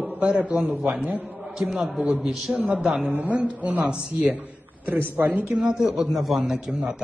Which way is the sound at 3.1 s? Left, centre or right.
Right.